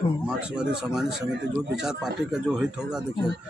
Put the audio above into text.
मार्क्सवादी सामाजिक समिति जो विचार पार्टी का जो हित होगा, देखिए।